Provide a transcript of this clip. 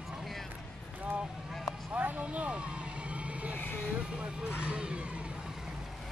No, I don't know. I can't say. This is my first rodeo.